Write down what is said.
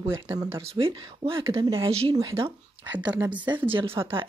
ويعطي منظر زوين. وهكذا من عجين وحده حضرنا بزاف ديال الفطائر.